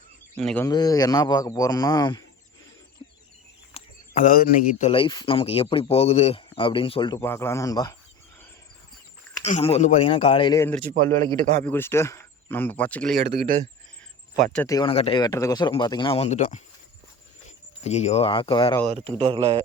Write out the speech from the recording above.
இன்றைக்கி வந்து என்ன பார்க்க போகிறோம்னா, அதாவது இன்றைக்கி இந்த லைஃப் நமக்கு எப்படி போகுது அப்படின்னு சொல்லிட்டு பார்க்கலாம் நண்பா. நம்ம வந்து பார்த்திங்கன்னா காலையிலே எழுந்திரிச்சி பல் விளக்கிட்டு காஃபி குடிச்சிட்டு நம்ம பச்சைக்கிளி எடுத்துக்கிட்டு பச்சை தீவன கட்டையை வெட்டுறதுக்கோசரம் பார்த்திங்கன்னா வந்துட்டோம். ஐயோ, ஆக்க வேறு வறுத்துக்கிட்டு வரல.